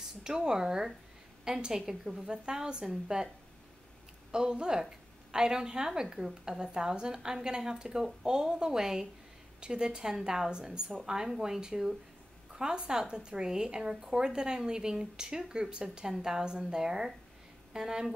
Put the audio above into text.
Door and take a group of 1,000, but oh look, I don't have a group of 1,000. I'm going to have to go all the way to the 10,000. So I'm going to cross out the 3 and record that I'm leaving two groups of 10,000 there, and I'm